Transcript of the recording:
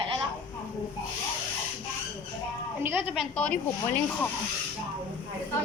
ได้ละ อันนี้ก็จะเป็นโต๊ะที่ผมไว้เล่นคอม